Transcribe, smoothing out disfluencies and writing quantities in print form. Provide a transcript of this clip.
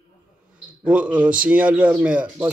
Bu sinyal vermeye